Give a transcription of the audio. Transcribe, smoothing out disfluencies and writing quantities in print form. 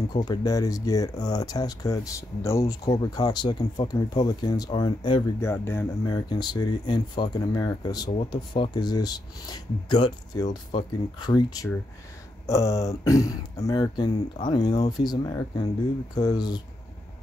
Corporate daddies get tax cuts. Those corporate cocksucking fucking Republicans are in every goddamn American city in fucking America. So what the fuck is this gut-filled fucking creature? American, I don't even know if he's American, dude, because